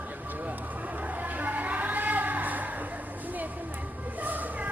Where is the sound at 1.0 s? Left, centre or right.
Right.